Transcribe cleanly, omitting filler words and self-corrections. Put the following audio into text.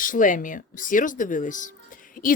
Шлемі всі роздивились. І